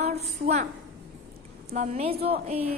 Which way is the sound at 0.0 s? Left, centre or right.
Right.